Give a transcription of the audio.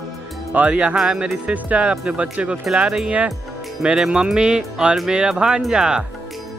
और यहाँ है मेरी सिस्टर, अपने बच्चे को खिला रही है, मेरे मम्मी और मेरा भांजा।